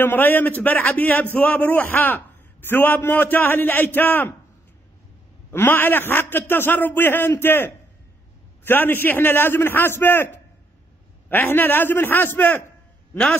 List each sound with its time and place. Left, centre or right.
0.0 s a man's voice: left
5.5 s a man's voice: left